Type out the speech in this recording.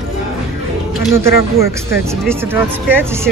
Оно дорогое, кстати, 225 и